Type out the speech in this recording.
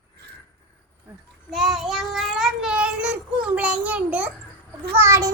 ഞങ്ങളുടെ മേളിൽ കുമ്പളങ്ങ ഉണ്ട്. അത് വാടി.